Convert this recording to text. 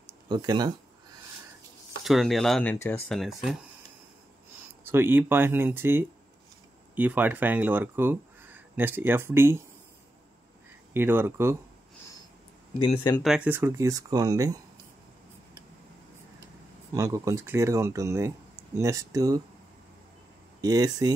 ఓకేనా? చూడండి ఎలా నేను చేస్తానేసి. సో ఈ పాయింట్ నుంచి ఈ 45 యాంగిల్ వరకు, నెక్స్ట్ FD ఈడి వరకు, దీన్ని సెంటర్ యాక్సిస్ కూడా గీసుకోండి, మనకు కొంచెం క్లియర్గా ఉంటుంది. Next AC.